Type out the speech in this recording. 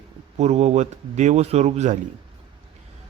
पूर्ववत देवस्वरूप झाली.